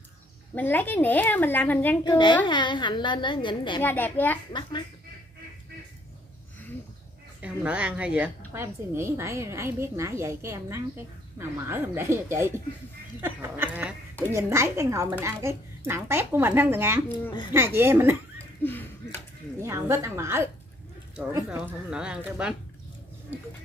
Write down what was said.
Mình lấy cái nĩa mình làm hình răng cưa. Để hành lên đó nhìn đẹp. Ra đẹp ra. Bắt mắt. Em không nỡ ăn hay gì vậy? Phải em suy nghĩ phải ấy biết nãy vậy cái em nắng cái nào mở em để cho chị. Chị nhìn thấy cái hồi mình ăn cái nặng tép của mình không đừng ăn. Hai chị em mình. Chị Hồng thích ăn mỡ. Tưởng đâu không nỡ ăn cái bánh.